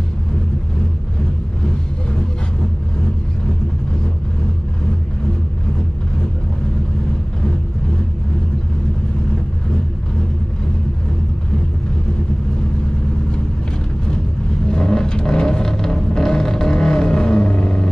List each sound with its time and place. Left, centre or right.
14.7 s vehicle: centre